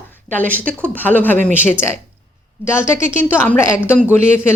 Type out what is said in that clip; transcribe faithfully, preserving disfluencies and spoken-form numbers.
ডালের সাথে খুব ভালোভাবে মিশে যায়। ডালটাকে কিন্তু আমরা একদম গলিয়ে ফেল।